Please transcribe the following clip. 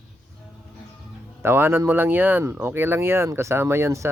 Tawanan mo lang yan. Okay lang yan. Kasama yan sa